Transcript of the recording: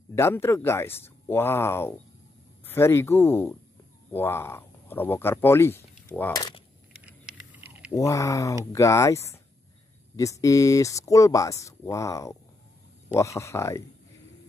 Dump truck guys. Wow, very good. Wow, Robocar Poli. Wow. Wow guys, this is school bus. Wow. Wah.